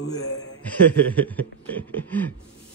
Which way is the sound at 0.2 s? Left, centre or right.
Left.